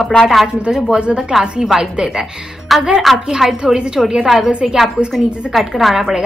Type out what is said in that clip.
कपड़ा अटैच मिलता है जो बहुत ज्यादा क्लासी वाइब देता है। अगर आपकी हाइट थोड़ी सी छोटी है तो I will say कि आपको इसको नीचे से कट कराना पड़ेगा।